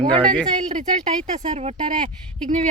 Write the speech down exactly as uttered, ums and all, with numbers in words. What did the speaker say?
Golden soil result ಆಯ್ತಾ sir ಒಟ್ಟಾರೆ? ಈಗ ನೀವು.